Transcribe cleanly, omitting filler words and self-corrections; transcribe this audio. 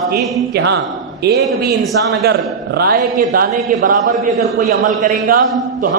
की कि हाँ, एक भी इंसान अगर राय के दाने के बराबर भी अगर कोई अमल करेगा तो हम।